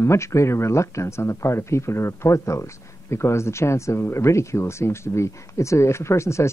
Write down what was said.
Much greater reluctance on the part of people to report those, because the chance of ridicule seems to be, if a person says